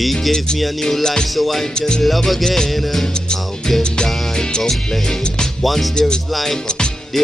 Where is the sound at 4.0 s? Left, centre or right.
Centre.